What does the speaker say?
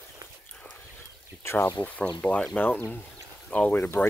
You travel from Black Mountain all the way to